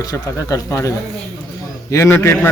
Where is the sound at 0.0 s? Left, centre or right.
Left.